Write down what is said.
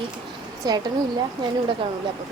ചേട്ടനും ഇല്ല, ഞാനും ഇവിടെ കാണില്ല. അപ്പോൾ.